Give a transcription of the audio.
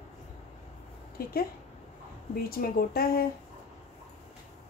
ठीक है, बीच में गोटा है।